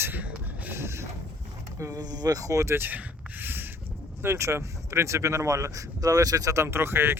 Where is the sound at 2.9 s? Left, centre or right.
Right.